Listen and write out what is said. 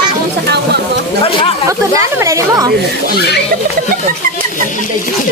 O, na naman ani mo.